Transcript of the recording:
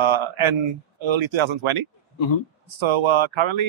And early 2020. Mm-hmm. So currently